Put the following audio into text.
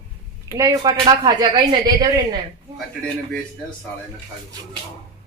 ले यो कटड़ा खा जाएगा, इन्हें दे दे इन्हें। कटड़े ने बेच दे, साले ने खा के।